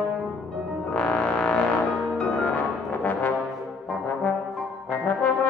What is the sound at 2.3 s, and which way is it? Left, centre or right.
Brass instrument, left.